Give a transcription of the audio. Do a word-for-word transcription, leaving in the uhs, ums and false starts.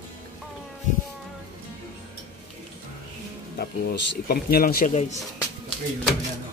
Tapos, ipump nyo lang siya guys.